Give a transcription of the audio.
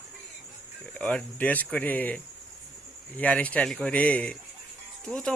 ওর dress করে, hair style করে। তুই তো।